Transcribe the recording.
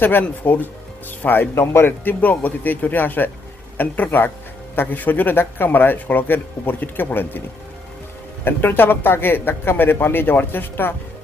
745 নম্বরের তীব্র গতিতে ছুটে আসা অ্যান্টো ট্রাক তাকে সজোরে ধাক্কা মারায় সড়কের উপর ছিটকে পড়েন তিনি। অ্যান্টোর চালক তাকে ধাক্কা মেরে পালিয়ে যাওয়ার চেষ্টা।